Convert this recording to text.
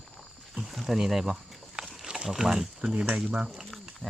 ตัวนี้ได้บ่ ดอกบาน ตัวนี้ได้อยู่บ้าง